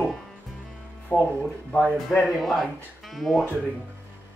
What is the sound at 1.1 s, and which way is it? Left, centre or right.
Speech, left.